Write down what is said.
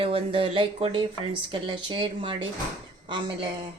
ಒಂದು ಲೈಕ್ ಕೊಡಿ, ಫ್ರೆಂಡ್ಸ್ಗೆಲ್ಲ ಶೇರ್ ಮಾಡಿ. ಆಮೇಲೆ.